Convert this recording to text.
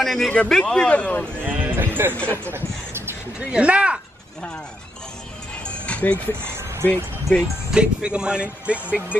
Nigga, big figure. Nah. Big, big, big, big figure money. Big, big, big.